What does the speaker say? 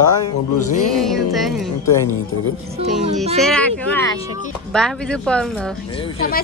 Uma blusinha e um terninho. Um terninho, entendeu? Entendi. Será que eu acho aqui? Barbie do Polo Norte.